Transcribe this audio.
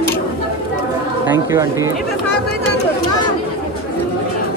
Thank you aunty.